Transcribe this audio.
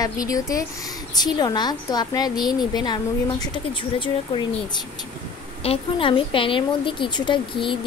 ভিডিওতে ছিল না, তো আপনারা দিয়ে নেবেন। আর মুরগির মাংসটাকে ঝুড়ে ঝুড়ে করে নিয়েছি। এখন আমি প্যানের মধ্যে কিছুটা ঘি।